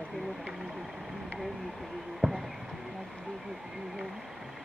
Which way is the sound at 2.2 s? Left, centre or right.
Centre.